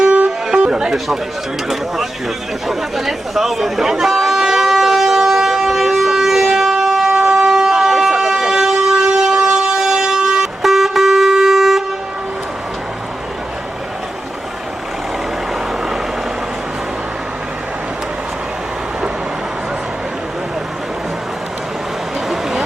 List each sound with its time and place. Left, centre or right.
0.0 s music: right
0.3 s music: centre
0.9 s speech: centre
2.6 s chatter: centre
22.3 s a sound: centre